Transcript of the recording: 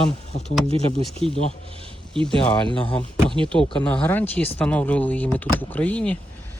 Автомобіля близький до ідеального. Магнітолка на гарантії, встановлювали її ми тут в Україні.